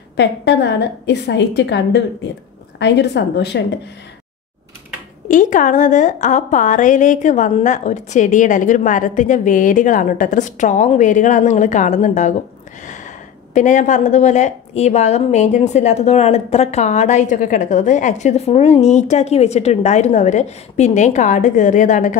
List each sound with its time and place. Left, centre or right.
0.2 s a woman's voice: left
5.3 s a woman's voice: left